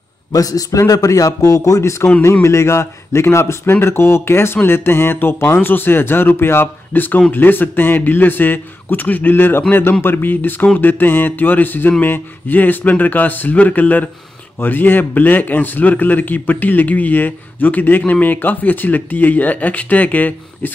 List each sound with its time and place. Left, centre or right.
0.3 s a man's voice: left